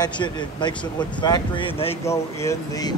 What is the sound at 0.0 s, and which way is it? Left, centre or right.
Speech, centre.